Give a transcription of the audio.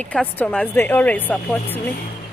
Customers, they always support me.